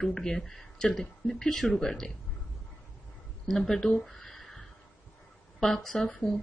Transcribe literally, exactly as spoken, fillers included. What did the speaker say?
टूट गया, चलते फिर शुरू कर दें। नंबर दो, पाक साफ हों।